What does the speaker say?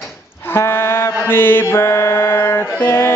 Happy birthday.